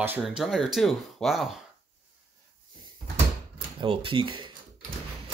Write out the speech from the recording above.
Washer and dryer too. Wow. I will peek.